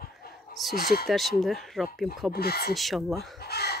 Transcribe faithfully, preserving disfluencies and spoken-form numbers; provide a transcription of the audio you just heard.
Süzecekler şimdi. Rabbim kabul etsin inşallah.